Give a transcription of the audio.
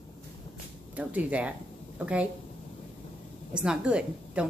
Don't do that, okay? It's not good. Don't.